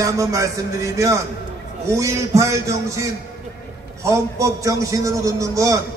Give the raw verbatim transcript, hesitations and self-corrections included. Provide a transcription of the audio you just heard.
한번 말씀드리면 오일팔 정신, 헌법 정신으로 듣는 건.